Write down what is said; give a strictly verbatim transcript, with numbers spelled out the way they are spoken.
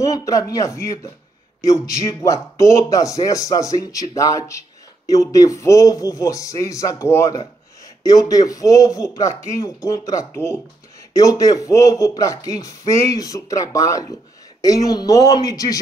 Contra a minha vida. Eu digo a todas essas entidades, eu devolvo vocês agora. Eu devolvo para quem o contratou. Eu devolvo para quem fez o trabalho. Em o nome de